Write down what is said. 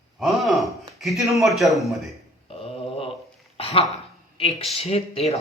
हां, किती नंबरच्या रूममध्ये? हां, 113.